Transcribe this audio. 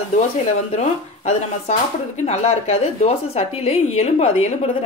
தோசையில் வந்துடும். அது நம்ம சாப்பிட்றதுக்கு நல்லா இருக்காது. தோசை சட்டிலையும் எலும்பு, அது எலும்புறது.